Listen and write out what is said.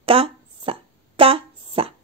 Casa, casa.